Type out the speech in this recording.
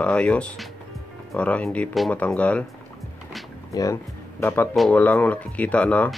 Ayos para hindi po matanggal. Yan. Dapat po walang nakikita na.